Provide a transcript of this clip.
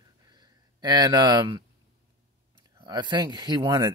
And I think he wanted